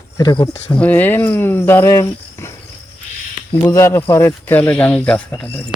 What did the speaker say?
এটা করতেছেন? এই ধরে বুঝার পরে তাহলে আমি গাছ কাটা ধরি।